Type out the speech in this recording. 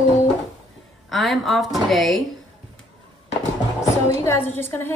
I'm off today, so you guys are just gonna hang.